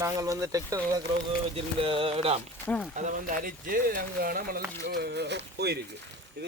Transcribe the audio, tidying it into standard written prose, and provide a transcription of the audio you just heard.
நாங்கள் வந்து டிராக்டர் வச்சிருந்த இடம் அதை வந்து அரிச்சு அங்கான மணல் போயிருக்கு. இது.